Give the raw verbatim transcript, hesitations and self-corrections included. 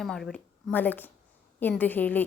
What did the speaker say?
ಮಾಡಬೇಡಿ, ಮಲಗಿ ಎಂದು ಹೇಳಿ.